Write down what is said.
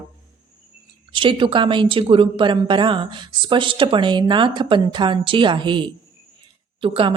श्री तुकामाईंची गुरुपरंपरा स्पष्टपणे नाथपंथांची आहे. तुकामाई.